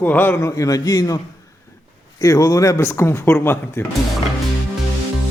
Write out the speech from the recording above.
Гарно і надійно. І головне, без конформатів.